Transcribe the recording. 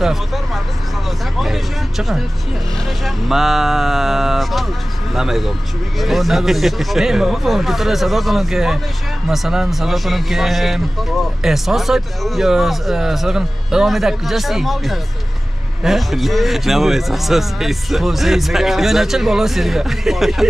چقدر؟ ما نمی‌گم. خب نگو. نه، ما بفهمم که تو را صدا کنم که مثلا صدا کنم که احساس صاحب یا صدا کنم امید کجاستی؟ نه، احساس نیست. خب صحیح. یا نچل بالا دیگه.